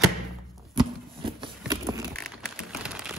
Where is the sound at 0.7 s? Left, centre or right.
Centre.